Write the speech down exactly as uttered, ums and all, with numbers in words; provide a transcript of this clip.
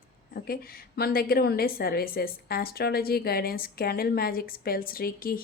Okay, మన దగ్గర ఉండే services: astrology guidance, candle magic spells, reiki.